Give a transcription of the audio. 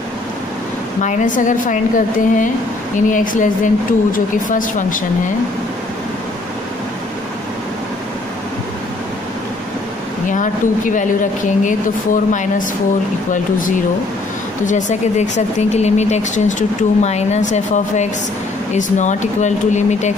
Minus अगर find करते हैं यानी x less than 2 जो कि फर्स्ट फंक्शन है, यहाँ 2 की वैल्यू रखेंगे तो 4 minus 4 equal to 0। तो जैसा कि देख सकते हैं कि limit x tends to 2 minus f of x is not equal to limit x।